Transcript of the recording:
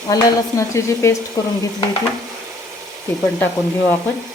आलं लसणाची जी पेस्ट करून घेतली होती ती पण टाकून घेऊ आपण.